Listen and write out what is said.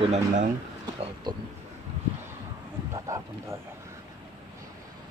Kunan ng karton. Ayan, tatapon tayo.